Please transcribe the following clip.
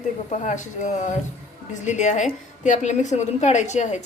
ते पहा, अशी भिजलेली आहे, ती आपल्या मिक्सरमधून काढायची आहे.